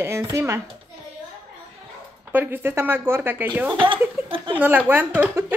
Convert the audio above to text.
Encima. Porque usted está más gorda que yo. No la aguanto.